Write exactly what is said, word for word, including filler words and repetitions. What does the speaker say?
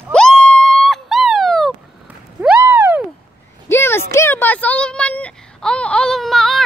Woo! Woo! Give a skill bus all over my all, all over my arm.